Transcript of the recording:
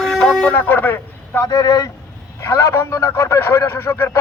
বন্ধ না করবে, তাদের এই খেলা বন্ধ না করবে স্বৈরশাসকের।